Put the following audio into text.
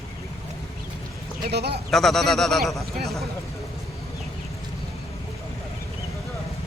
দাদা দাদা দাদা দাদা দাদা।